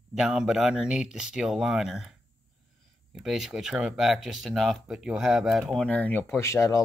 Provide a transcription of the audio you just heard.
down, but underneath the steel liner. You basically trim it back just enough, but you'll have that on there and you'll push that all